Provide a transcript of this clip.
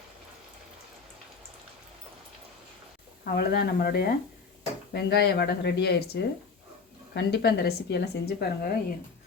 அவ்வளோதான், நம்மளுடைய வெங்காய வடை ரெடி ஆயிடுச்சு. கண்டிப்பாக இந்த ரெசிபியெல்லாம் செஞ்சு பாருங்கள்.